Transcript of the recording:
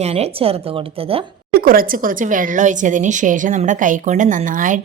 ഞാൻ ചേർത്ത് കൊടുത്തത്. കുറച്ച് കുറച്ച് വെള്ളം ഒഴിച്ചതിന് ശേഷം നമ്മുടെ കൈകൊണ്ട് നന്നായിട്ട്